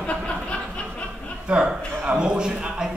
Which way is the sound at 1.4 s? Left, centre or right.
Centre.